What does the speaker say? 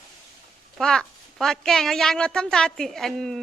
พ่อแกล้งเอายางรถทำทาติอัน